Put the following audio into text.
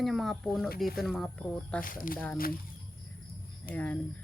Yung mga puno dito ng mga prutas, ang dami. Ayan.